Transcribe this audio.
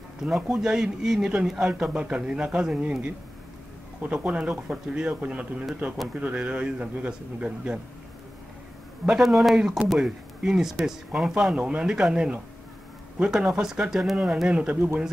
Tunakuja hii inaitwa ni alt button, ina kazi nyingi. Utakuwa unaendelea kufuatilia kwenye matumizi yetu ya kompyuta, utaelewa hizi zinatumika sehemu gani gani. Button unaona hili kubwa hili, hii ni space. Kwa mfano umeandika neno, kuweka nafasi kati ya neno na neno, utabidi ubonyeze.